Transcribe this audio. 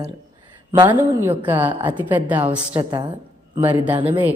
మానవుని యొక్క అతిపెద్ద అవసరత మరి ధనమే.